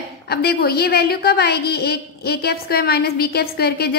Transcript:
अब देखो ये वैल्यू कब आएगी, a cap square minus b cap square के।